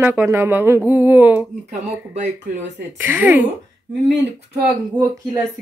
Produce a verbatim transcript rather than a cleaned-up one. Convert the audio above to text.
Kona manguo. Nikaamua kubuy closet. Kai. Juu mimi ni kutoa nguo kila siku.